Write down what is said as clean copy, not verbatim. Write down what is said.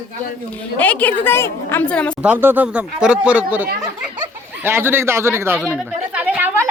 ए कीर्तिताई, आमचं नमस्कार. थांब थांब थांब थांब, परत परत परत. ए, अजून एकदा, अजून एकदा, अजून एकदा. चालेल आम्हाला.